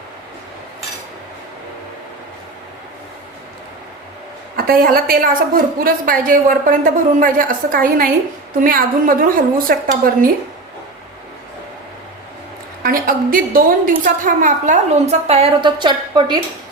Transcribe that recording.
आता ह्याला तेल असं भरपूरच पाहिजे, वरपर्यंत भरून पाहिजे असं काही नाही, तुम्ही अधूनमधून हलवू शकता बरणी. आणि अगदी 2 दिवसात हा आपला लोणचा तयार होतो चटपटीत.